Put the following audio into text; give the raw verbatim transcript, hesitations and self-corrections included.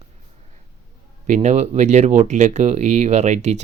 പിന്നെ വലിയൊരു പോട്ടിലേക്ക് ഈ വെറൈറ്റി.